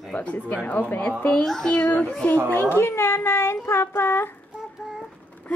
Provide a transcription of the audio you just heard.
Pops is gonna open it. Thank you. Say thank you, Nana and Papa. Papa.